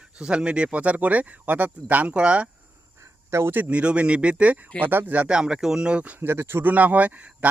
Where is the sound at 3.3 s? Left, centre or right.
Right.